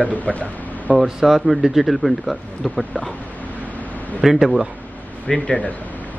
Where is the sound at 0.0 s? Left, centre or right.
Left.